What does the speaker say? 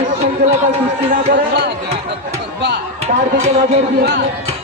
বিশৃঙ্খলতা সৃষ্টি না করে তার দিকে নজর দিন।